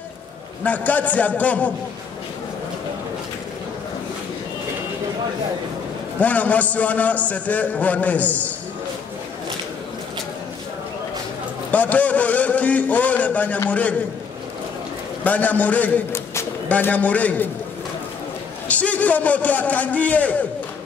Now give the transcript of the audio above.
Na kati ya Goma. Mwana mwasi wana, c'était rwandaise. Bato oyo boyoki oyo le Banyamulenge, Banyamulenge, Banyamulenge, Chiko moto akangi ye.